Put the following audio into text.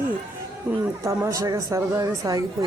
తమాషాగా సరదాగా సాగిపోయింది.